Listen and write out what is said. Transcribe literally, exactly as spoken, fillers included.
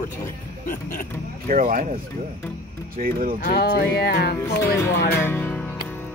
Carolina's good. J little J T. Oh yeah, holy water.